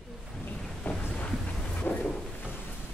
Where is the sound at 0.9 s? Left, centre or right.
Left.